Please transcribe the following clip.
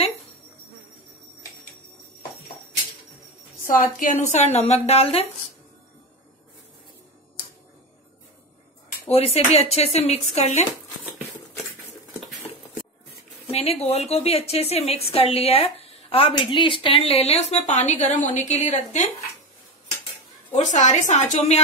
स्वाद के अनुसार नमक डाल दें और इसे भी अच्छे से मिक्स कर लें। मैंने घोल को भी अच्छे से मिक्स कर लिया है। आप इडली स्टैंड ले लें, उसमें पानी गर्म होने के लिए रख दें और सारे सांचों में।